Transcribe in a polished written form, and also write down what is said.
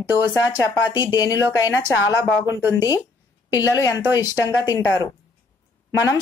దోశ, చపాతీ దేనిలోకైనా చాలా బాగుంటుంది. పిల్లలు ఎంతో ఇష్టంగా తింటారు. మనం